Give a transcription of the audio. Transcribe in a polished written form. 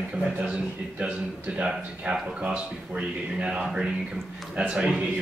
Income. It doesn't deduct capital costs before you get your net operating income. That's how you get your